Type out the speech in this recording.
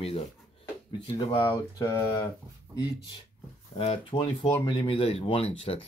Which is about each 24 millimeter is 1 inch, let's